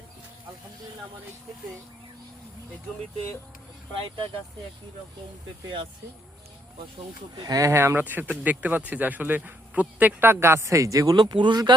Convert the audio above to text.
আলহামদুলিল্লাহ আমার এই ক্ষেতে, এই জমিতে প্রায়টা গাছে একই রকম পেঁপে আছে, অসংখ্য পেঁপে। হ্যাঁ হ্যাঁ, আমরা তো সেটা দেখতে পাচ্ছি যে আসলে প্রত্যেকটা গাছেই যেগুলো পুরুষ গাছ।